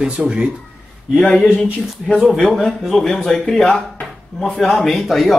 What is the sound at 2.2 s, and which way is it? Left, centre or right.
Speech, centre.